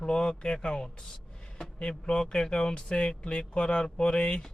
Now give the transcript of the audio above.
Block accounts. এই block অ্যাকাউন্টসে click করার পরেই।